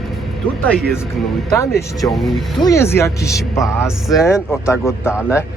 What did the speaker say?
Tutaj jest gnój, tam jest ciągnik, tu jest jakiś basen, o tak oddalę.